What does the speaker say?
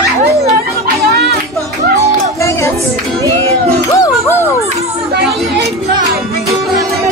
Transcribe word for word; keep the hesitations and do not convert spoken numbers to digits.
Woo! Woo!